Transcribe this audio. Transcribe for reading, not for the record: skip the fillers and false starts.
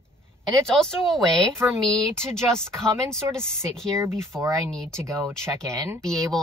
And it's also a way for me to just come and sort of sit here before I need to go check in, be able